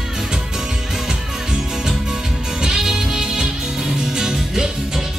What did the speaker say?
(no speech)